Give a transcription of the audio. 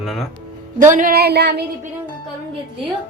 ना. दोन वेळा याला आम्ही रिपेरिंग करून घेतली.